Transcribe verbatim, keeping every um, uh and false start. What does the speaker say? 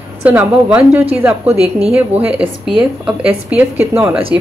So number one जो चीज़ आपको देखनी है वो है S P F. अब S P F कितना होना चाहिए?